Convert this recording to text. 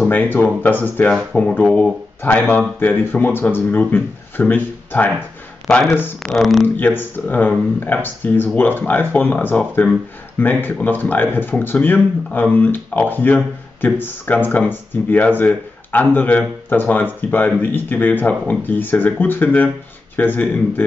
Tomato, das ist der Pomodoro Timer, der die 25 Minuten für mich timet. Beides jetzt Apps, die sowohl auf dem iPhone als auch auf dem Mac und auf dem iPad funktionieren. Auch hier gibt es ganz, ganz diverse andere. Das waren jetzt die beiden, die ich gewählt habe und die ich sehr, sehr gut finde. Ich werde sie in